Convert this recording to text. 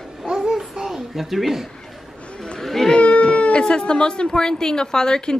What does it say? You have to read it. Read it. It says the most important thing a father can